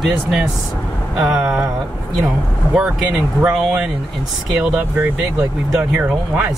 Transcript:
Business, you know, working and growing and scaled up very big like we've done here at Holton Wise.